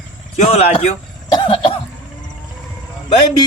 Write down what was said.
કેવો લાગ્યો ભાઈ?